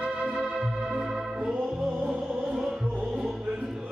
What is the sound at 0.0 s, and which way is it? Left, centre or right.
Organ, centre.